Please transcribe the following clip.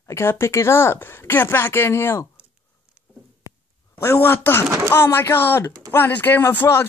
I gotta pick it up. Get back in here. Wait, what the? Oh my god! Ronnie's Game of Frogs.